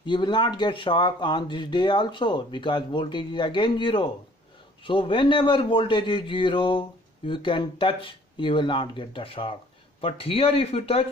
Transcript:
You will not get shock on this day also because voltage is again 0. So whenever voltage is 0, you can touch, you will not get the shock. But here if you touch,